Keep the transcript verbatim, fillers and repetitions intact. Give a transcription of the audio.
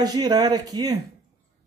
Girar aqui.